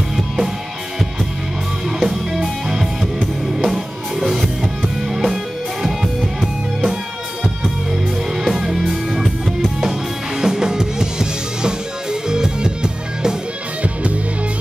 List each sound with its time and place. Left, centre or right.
1.9 s music: centre
8.5 s music: centre
9.8 s music: centre